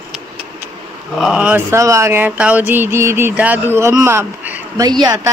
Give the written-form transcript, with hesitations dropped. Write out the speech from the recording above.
और सब आ गए हैं, ताऊ जी, दीदी, दादू, अम्मा, भैया।